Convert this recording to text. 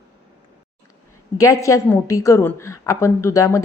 गॅसची आच मोठी करून आपण दुधामध्ये.